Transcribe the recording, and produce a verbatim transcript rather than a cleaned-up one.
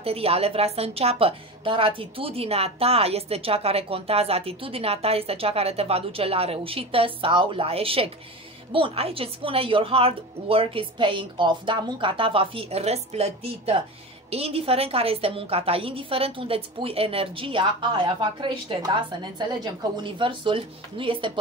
Materiale vrea să înceapă, dar atitudinea ta este cea care contează, atitudinea ta este cea care te va duce la reușită sau la eșec. Bun, aici îți spune: "Your hard work is paying off", da, munca ta va fi răsplătită. Indiferent care este munca ta, indiferent unde îți pui energia, aia va crește, da? Să ne înțelegem că universul nu este.